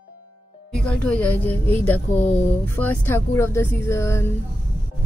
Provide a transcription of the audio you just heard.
Difficult হয়ে যায় যে এই দেখো, first Thakur of the season.